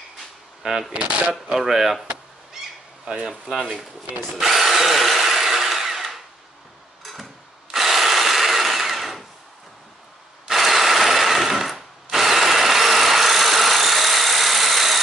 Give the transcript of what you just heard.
And in that area I am planning to insert the hole.